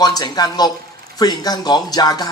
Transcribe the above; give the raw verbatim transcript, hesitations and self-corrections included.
乾淨間屋，忽然間講 jaga。